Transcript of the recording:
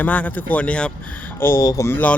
มากครับทุกคนนี่ครับ โอ้ผมรอ